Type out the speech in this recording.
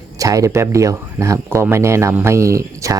ใช้ได้แป๊บเดียวนะครับ ก็ไม่แนะนำให้ใช้